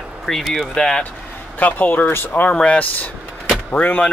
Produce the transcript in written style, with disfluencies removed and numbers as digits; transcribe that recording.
Preview of that. Cup holders, armrests, room under.